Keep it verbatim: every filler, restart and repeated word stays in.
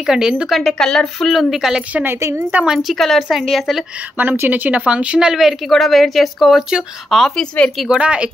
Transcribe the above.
అండి, ఎందుకంటే కలర్ఫుల్ ఉంది కలెక్షన్ అయితే. ఇంత మంచి కలర్స్ అండి అసలు. మనం చిన్న చిన్న ఫంక్షనల్ వేర్కి కూడా వేర్ చేసుకోవచ్చు, ఆఫీస్ వేర్కి కూడా.